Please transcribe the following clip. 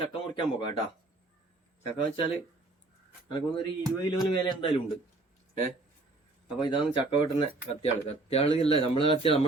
ചക്ക മുറിക്കാൻ പോകാം കേട്ടാ. ചക്ക വെച്ചാല് എനിക്കൊന്നൊരു 20 കിലോന് മേലെ എന്തായാലും ഉണ്ട്. അപ്പൊ ഇതാണ് ചക്ക വെട്ടുന്ന കത്തിയാള്. കത്തിയാള് അല്ല, നമ്മളെ കത്തിയാൾ.